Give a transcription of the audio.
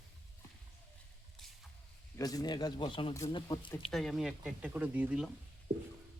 Gardenia গাছ বসানোর জন্য প্রত্যেকটাই আমি একটা একটা করে দিয়ে দিলাম।